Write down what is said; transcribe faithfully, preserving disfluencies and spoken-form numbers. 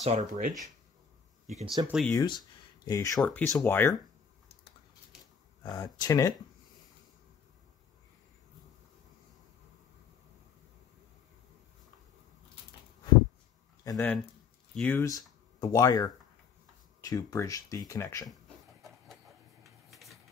Solder bridge, you can simply use a short piece of wire, uh, tin it, and then use the wire to bridge the connection.